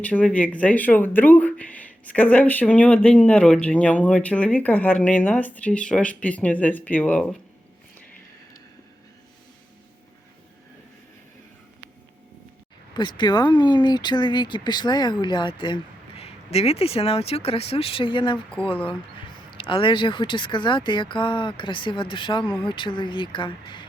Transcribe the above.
Чоловік зайшов друг, сказав, що в нього день народження. У мого чоловіка гарний настрій, що аж пісню заспівав. Поспівав мені мій чоловік, і пішла я гуляти. Дивитися на оцю красу, що є навколо. Але ж я хочу сказати, яка красива душа мого чоловіка.